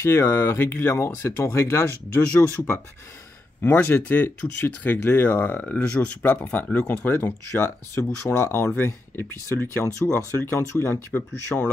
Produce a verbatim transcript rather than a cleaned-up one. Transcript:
Euh, régulièrement, c'est ton réglage de jeu aux soupapes. Moi, j'ai été tout de suite régler euh, le jeu aux soupapes, enfin le contrôler. Donc tu as ce bouchon là à enlever et puis celui qui est en dessous. Alors celui qui est en dessous, il est un petit peu plus chiant.